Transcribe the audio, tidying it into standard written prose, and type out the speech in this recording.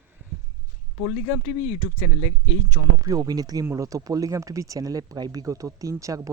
পল্লীগ্রাম TV YouTube চ্যানেলের এই জনপ্রিয় অভিনেত্রী মূলত পল্লীগ্রাম টিভি চ্যানেলে প্রায় বিগত 3-4।